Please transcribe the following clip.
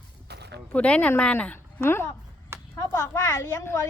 ผู้ใดนั่นมาน่ะหึ เขาบอกว่าเลี้ยงวัว